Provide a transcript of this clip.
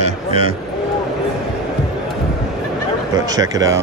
Yeah. But check it out.